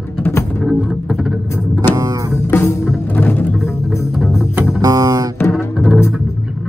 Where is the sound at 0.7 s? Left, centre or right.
Centre.